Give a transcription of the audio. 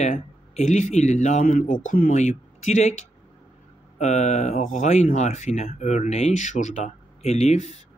Elif ile lamın okunmayıp direkt gayn harfine, örneğin şurada elif.